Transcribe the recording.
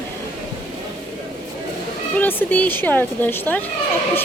Burası değişiyor arkadaşlar. 60.